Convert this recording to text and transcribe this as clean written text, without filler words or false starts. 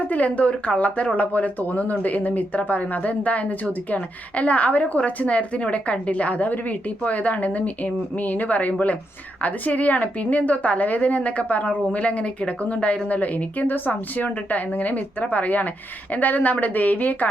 എന്തോ ഒരു കള്ളത്തരമുള്ള പോലെ തോന്നുന്നുണ്ട് എന്ന് മിത്ര പറയുന്നു. അതെന്താ എന്ന് ചോദിക്കുകയാണ്. അല്ല, അവരെ കുറച്ച് നേരത്തിന് ഇവിടെ കണ്ടില്ല, അത് അവർ വീട്ടിൽ പോയതാണെന്ന് മീനു പറയുമ്പോൾ അത് ശരിയാണ്, പിന്നെന്തോ തലവേദന എന്നൊക്കെ പറഞ്ഞ റൂമിൽ അങ്ങനെ കിടക്കുന്നുണ്ടായിരുന്നല്ലോ, എനിക്കെന്തോ സംശയമുണ്ടിട്ടാ എന്നിങ്ങനെ മിത്ര പറയാണ്. എന്തായാലും നമ്മുടെ ദേവിയെ